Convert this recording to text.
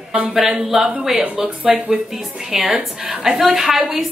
But I love the way it looks like with these pants. I feel like high-waisted.